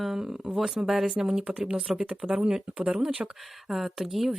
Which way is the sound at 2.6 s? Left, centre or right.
Right.